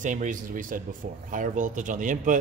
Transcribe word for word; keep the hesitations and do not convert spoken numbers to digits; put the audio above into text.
Same reasons we said before. Higher voltage on the input.